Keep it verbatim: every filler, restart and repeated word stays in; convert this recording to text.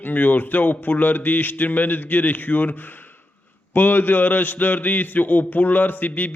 Tutmuyorsa o pulları değiştirmeniz gerekiyor. Bazı araçlarda ise o pullar sebebi.